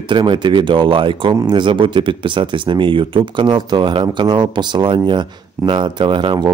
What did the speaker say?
Підтримайте відео лайком, не забудьте підписатись на мій YouTube канал, Telegram канал, посилання на Telegram в